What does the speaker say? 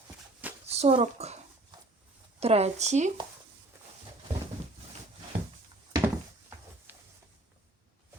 43.